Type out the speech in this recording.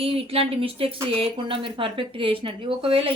ఇట్లాంటి మిస్టేక్స్ చేయకుండా మీరు పర్ఫెక్ట్గా చేసినట్టు ఒకవేళ.